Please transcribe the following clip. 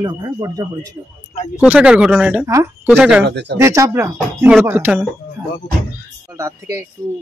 ওখানে বডিটা পড়েছিল। কোথাকার ঘটনা এটা? হ্যাঁ, কোথাকার? দেচাপড়া, ভরতপুর থানা। রাত থেকে একটু।